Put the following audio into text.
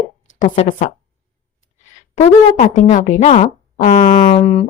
கசகசா. பொதுவாக பார்த்தீங்க அப்படின்னா